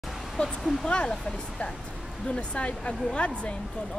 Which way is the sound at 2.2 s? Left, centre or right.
Left.